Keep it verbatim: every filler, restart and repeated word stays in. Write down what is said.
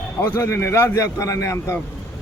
అవసరం నేను నిరాశ చేస్తానని అంత.